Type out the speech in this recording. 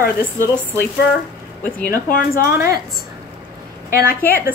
This little sleeper with unicorns on it. And I can't